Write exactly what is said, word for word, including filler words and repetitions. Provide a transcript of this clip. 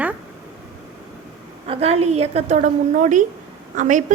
அகாலி இயக்கத்தோட முன்னோடி அமைப்பு.